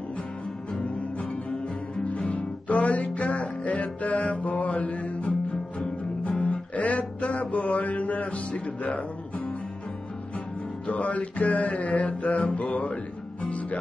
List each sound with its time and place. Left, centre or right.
2.0 s music: left
10.9 s music: left